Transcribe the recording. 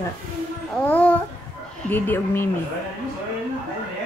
Oh. Didi og Mimi.